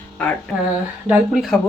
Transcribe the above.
আর ডালপুরি খাবো।